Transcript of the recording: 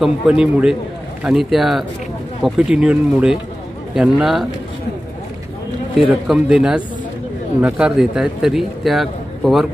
कंपनीमुळे आणि त्या पॉकेट युनियनमुळे यांना ते रक्कम देण्यास नकार देत आहेत, तरी त्या पवार.